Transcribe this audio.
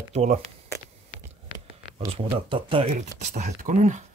Tuolla. Otas mun ottaa tää irti tästä hetkonen.